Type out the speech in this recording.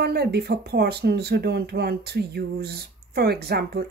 One might be for persons who don't want to use, for example,